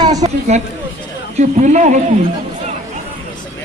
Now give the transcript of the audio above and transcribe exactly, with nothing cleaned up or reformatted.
अशी घरची फुलं होती.